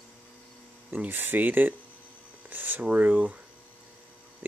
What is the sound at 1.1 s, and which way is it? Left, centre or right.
Speech, right.